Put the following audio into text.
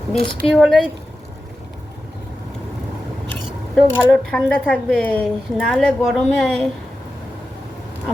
বৃষ্টি হলেই তো ভালো ঠান্ডা থাকবে, নাহলে গরমে।